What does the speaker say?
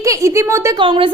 ইতিমধ্যে কংগ্রেস।